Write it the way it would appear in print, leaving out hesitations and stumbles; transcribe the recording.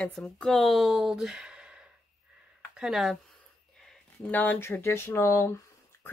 And some gold, kind of non-traditional.